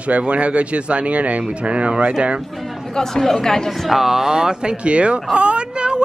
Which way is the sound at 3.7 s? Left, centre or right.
Centre.